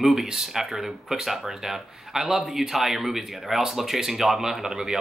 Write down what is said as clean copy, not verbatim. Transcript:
Movies after the Quick Stop burns down. I love that you tie your movies together. I also love Chasing Dogma, another movie I